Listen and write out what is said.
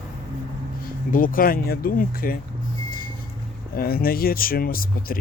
Блукання думки не є чимось потрібним.